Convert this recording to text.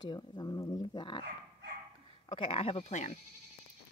Do is I'm going to leave that. Okay, I have a plan.